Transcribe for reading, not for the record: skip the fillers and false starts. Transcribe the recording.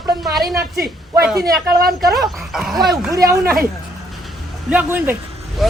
આપણે મારી નાખશી. ઓયથી નીકળવાનું કરો, કોઈ ઊભું રહેવું નહીં. લ્યો ગોવિંદભાઈ.